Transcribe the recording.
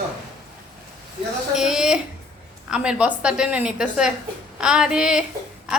এ আমের বস্তা টেনে নিতেছে। আরে।